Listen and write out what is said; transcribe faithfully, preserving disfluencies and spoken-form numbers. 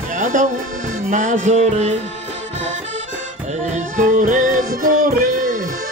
Jadą Mazury, z góry, z góry.